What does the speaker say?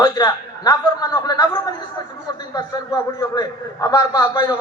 হইতরা নাফরমান হলে নাফরমানি শুরু করতেন বাচ্চার বুয়া বুড়ি হলে আমার বাপ ভাই।